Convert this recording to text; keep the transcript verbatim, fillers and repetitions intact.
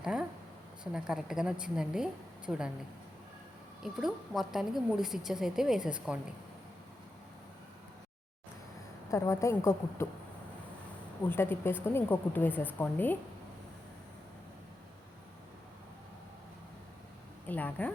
So నాకు కరెక్ట్గానే వచ్చిందండి, చూడండి. ఇప్పుడు మొత్తానికి మూడు స్టిచ్చెస్ అయితే వేసేసుకోండి. తర్వాత ఇంకో కుట్టు ఉల్టా తిప్పేసుకుని ఇంకో కుట్టు వేసేసుకోండి ఇలాగా.